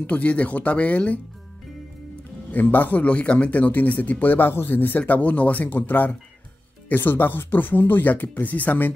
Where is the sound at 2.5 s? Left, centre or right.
Left.